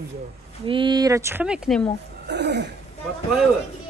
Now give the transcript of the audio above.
Вира чӣ хел мекунем мо?